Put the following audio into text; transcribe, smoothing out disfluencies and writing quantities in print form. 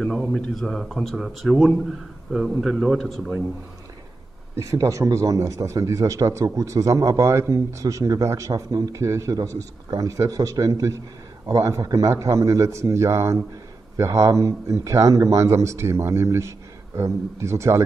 Genau mit dieser Konstellation unter die Leute zu bringen? Ich finde das schon besonders, dass wir in dieser Stadt so gut zusammenarbeiten zwischen Gewerkschaften und Kirche. Das ist gar nicht selbstverständlich, aber einfach gemerkt haben in den letzten Jahren, wir haben im Kern ein gemeinsames Thema, nämlich die soziale